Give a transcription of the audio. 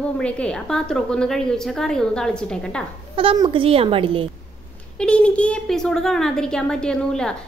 പോകുമ്പോഴേക്കേ ആ പാത്രമൊക്കെ ഒന്ന് കഴുകി വെച്ചാൽ കറി ഒന്ന് തളിച്ചിട്ടേക്കട്ടാ. അത് നമുക്ക് ചെയ്യാൻ പാടില്ലേ? എടി, എനിക്ക് ഈ എപ്പിസോഡ് കാണാതിരിക്കാൻ പറ്റിയൊന്നുമില്ല.